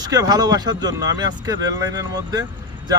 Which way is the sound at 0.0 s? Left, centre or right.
Centre.